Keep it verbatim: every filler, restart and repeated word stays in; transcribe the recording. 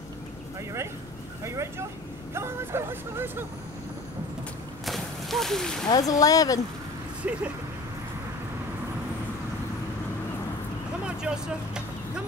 Are you ready? Are you ready, Joey? Come on, let's go, let's go, let's go. That's eleven. Come on, Joseph. Come